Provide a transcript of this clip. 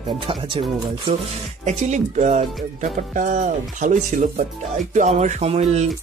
দারাজের mobile. So actually ব্যাপারটা ভালোই ছিল, বাট একটু আমার সময়।